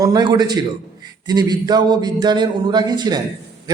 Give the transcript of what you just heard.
সমন্বয় ঘটেছিল। তিনি বিদ্যা ও বিজ্ঞানের অনুরাগী ছিলেন।